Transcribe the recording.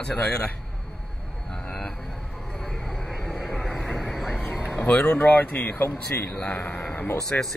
Sẽ thấy ở đây. Với Rolls Royce thì không chỉ là mẫu xe.